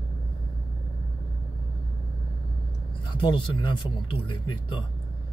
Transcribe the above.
Hát valószínűleg nem fogom túllépni itt a